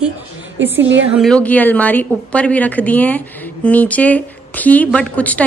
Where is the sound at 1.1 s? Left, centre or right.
Centre.